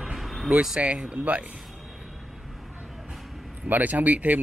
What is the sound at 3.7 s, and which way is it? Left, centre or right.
Speech, right.